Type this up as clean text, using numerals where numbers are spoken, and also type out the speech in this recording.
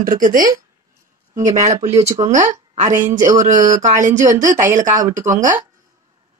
இருக்குது. இங்க மேல புள்ளி வச்சுக்கோங்க. அரை இன்ச்சு ஒரு 1/4 இன்ச்சு வந்து தையலுக்காக விட்டுக்கோங்க.